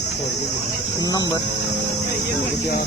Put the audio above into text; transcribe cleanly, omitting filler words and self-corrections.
Number.